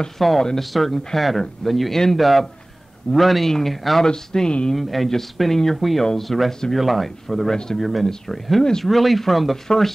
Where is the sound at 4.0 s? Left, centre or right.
Left.